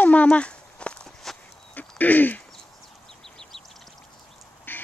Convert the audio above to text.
Mama.